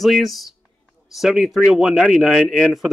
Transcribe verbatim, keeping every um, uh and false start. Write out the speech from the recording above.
Grizzlies, seventy-three of one ninety-nine, and for the